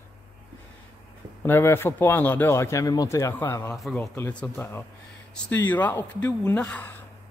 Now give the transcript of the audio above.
Och när vi har fått på andra dörrar kan vi montera skärmarna för gott och lite sånt där. Styra och dona.